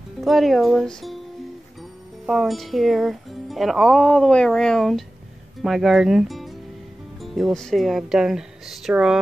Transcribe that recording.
Gladiolas, volunteer, and all the way around my garden, you will see I've done straw.